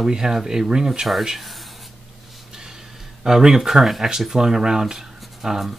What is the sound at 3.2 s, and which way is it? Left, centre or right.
Speech, centre.